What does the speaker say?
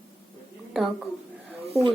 Так.